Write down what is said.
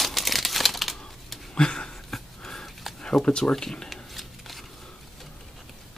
I hope it's working.